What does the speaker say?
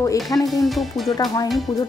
এখানে কিন্তু পুজোটা হয়নি, পুজোটা।